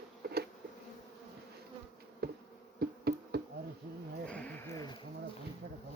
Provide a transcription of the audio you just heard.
Arıcının hayatı kamera konuşarak.